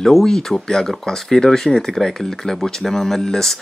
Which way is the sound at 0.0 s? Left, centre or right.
Centre.